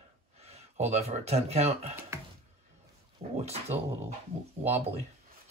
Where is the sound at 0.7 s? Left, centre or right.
Right.